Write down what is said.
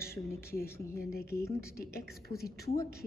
Schöne Kirchen hier in der Gegend, die Expositurkirche.